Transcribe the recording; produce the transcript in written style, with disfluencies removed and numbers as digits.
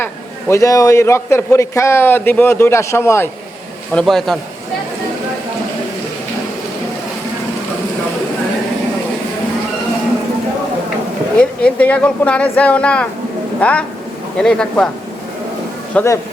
ওই যে ওই রক্তের পরীক্ষা দিব 2টার সময়, মানে বয়তন। এর থেকে এখন কোন আনে যায় না, হ্যাঁ, এনেই থাকবা সদেব।